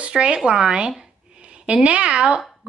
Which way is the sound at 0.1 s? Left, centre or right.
Right.